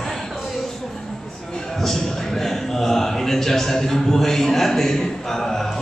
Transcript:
In-adjust natin yung buhay natin para.